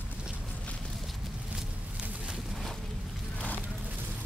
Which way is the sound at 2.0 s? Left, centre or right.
Centre.